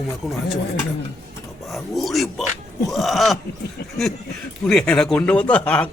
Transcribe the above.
এখন আছে অনেকটা। বাবা, ওরে বাবা, পুরো অ্যানাকোন্ডা মতো। হা।